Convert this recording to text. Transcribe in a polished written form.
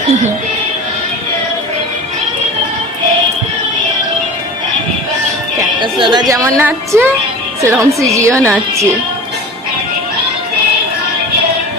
Cactus দাদা যেমন নাচছে সেরকম সিজিও নাচছে।